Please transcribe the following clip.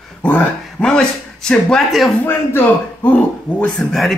Mamă, ce bate vântul! Se are.